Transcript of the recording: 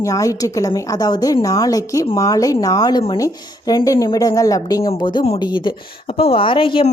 ஞாயிற்றுக்கிழமை, அதாவது நாளைக்கு மாலை 4:02 அப்படிங்கும்போது முடியுது. அப்போ வாராகி.